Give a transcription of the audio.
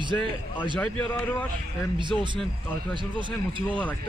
Bize acayip yararı var. Hem bize olsun hem arkadaşlarımız olsun hem motive olarak da.